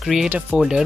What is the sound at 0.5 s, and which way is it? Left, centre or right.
Speech, centre.